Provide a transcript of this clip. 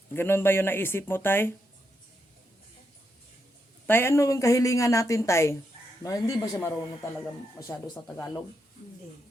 Ganun ba yung naisip mo, Tay? Tay, ano yung kahilingan natin, Tay? No, hindi ba siya marunong talaga masyado sa Tagalog? Hindi.